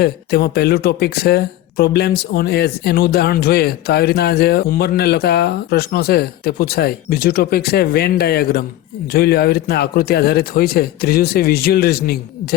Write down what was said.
તેમાં પહેલું ટોપિક છે પ્રોબ્લેમ્સ ઓન એજ. એનું ઉદાહરણ જોઈએ તો આવી રીતના જે ઉંમરને લગતા પ્રશ્નો છે તે પૂછાય. બીજું ટોપિક છે વેન ડાયાગ્રામ. જોઈ લો, આવી રીતના આકૃતિ આધારિત હોય છે. ત્રીજું છે વિઝ્યુઅલ રિઝનિંગ, જે